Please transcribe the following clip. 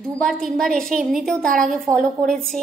দুবার তিনবার এসে এমনিতেও তার আগে ফলো করেছে।